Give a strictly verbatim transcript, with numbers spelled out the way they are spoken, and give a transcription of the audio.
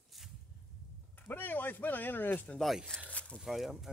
But anyway, it's been an interesting day. Okay, I'm,